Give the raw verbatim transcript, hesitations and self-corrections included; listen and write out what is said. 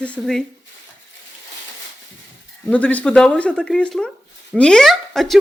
Сидить. Ну, тобі сподобалося то крісло? Ні? А чому?